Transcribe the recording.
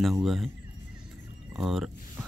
हुआ है। और।